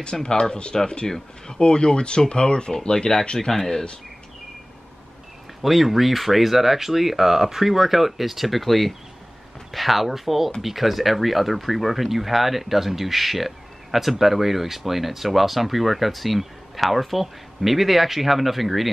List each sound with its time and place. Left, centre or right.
0.0 s speech: centre
5.6 s speech: centre